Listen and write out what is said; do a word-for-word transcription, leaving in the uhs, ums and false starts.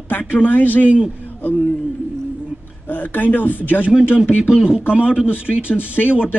Patronizing um, uh, kind of judgment on people who come out on the streets and say what they